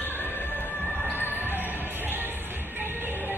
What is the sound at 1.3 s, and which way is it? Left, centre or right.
Music, right.